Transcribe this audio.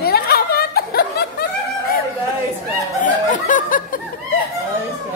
Nice. Nice.